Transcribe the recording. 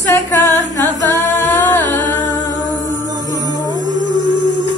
É carnaval.